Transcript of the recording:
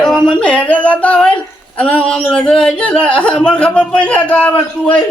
આમ અમે હેડે જતા હોય ને અને આમ નજર આવી જાય એટલે અમને ખબર પડી જાય કે આ વસ્તુ હોય.